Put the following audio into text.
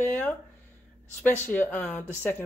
Especially the second.